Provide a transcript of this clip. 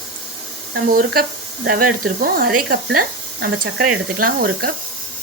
நம்ம 1 கப் ரவை எடுத்துருக்கோம். அதே கப்பில் நம்ம சர்க்கரை எடுத்துக்கலாம் 1 கப்.